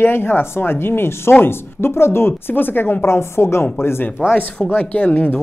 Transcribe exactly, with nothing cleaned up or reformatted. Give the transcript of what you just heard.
É em relação a dimensões do produto. Se você quer comprar um fogão, por exemplo, ah, esse fogão aqui é lindo,